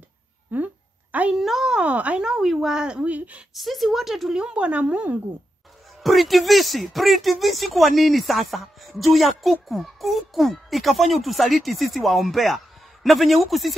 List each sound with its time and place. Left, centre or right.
0.5 s speech: right
1.3 s speech: centre
1.8 s speech: right
2.2 s speech: centre
3.0 s speech: right
3.5 s speech: centre
4.4 s speech: right
6.0 s speech: centre